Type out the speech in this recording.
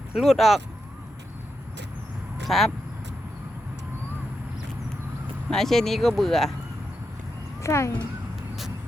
ลูดออก ครับ มาเช่นนี้ก็เบื่อ ใช่